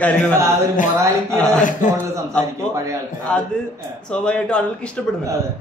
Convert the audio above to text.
കാര്യങ്ങൾ. ആ ഒരു മൊറാലിറ്റിയുടെ ടോണിൽ സംസാരിക്കും പഴയ ആൾക്കാർ. അത് സ്വാഭാവികമായിട്ടും ആളുകൾക്ക് ഇഷ്ടപ്പെടുന്നുണ്ട്.